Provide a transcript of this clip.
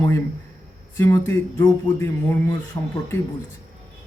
মহিম শ্রীমতী দ্রৌপদী মুর্মুর সম্পর্কেই বলছি।